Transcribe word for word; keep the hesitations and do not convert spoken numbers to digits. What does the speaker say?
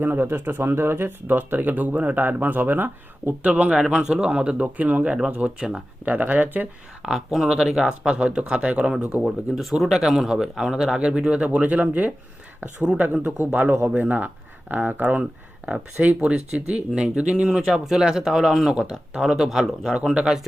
কিনা যথেষ্ট সন্দেহ রয়েছে। দশ তারিখে ঢুকবে না, এটা অ্যাডভান্স হবে না। উত্তরবঙ্গে অ্যাডভান্স হলেও আমাদের দক্ষিণবঙ্গে অ্যাডভান্স হচ্ছে না, যা দেখা যাচ্ছে। আর পনেরো তারিখের আশপাশ হয়তো খাতায় কলমে ঢুকে পড়বে, কিন্তু শুরুটা কেমন হবে? আপনাদের আগের ভিডিওতে বলেছিলাম যে শুরুটা কিন্তু খুব ভালো হবে না, কারণ সেই পরিস্থিতি নেই। যদি নিম্নচাপ চলে আসে তাহলে অন্য কথা, তাহলে তো ভালো। ঝাড়খণ্ডের কাজ।